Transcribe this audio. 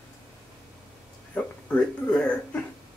Yep, right there.